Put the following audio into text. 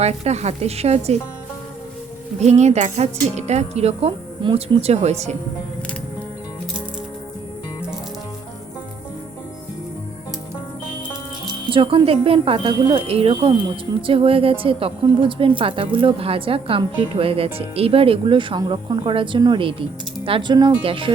কয়েকটা হাতের সাহায্যে ভেঙে দেখাচ্ছি এটা কীরকম মুচমুচে হয়েছে। যখন দেখবেন পাতাগুলো এইরকম মুচমুচে হয়ে গেছে, তখন বুঝবেন পাতাগুলো ভাজা কমপ্লিট হয়ে গেছে। এইবার এগুলো সংরক্ষণ করার জন্য রেডি। তার জন্য গ্যাসের